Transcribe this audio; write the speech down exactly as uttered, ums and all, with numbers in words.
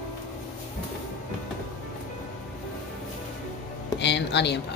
And onion powder.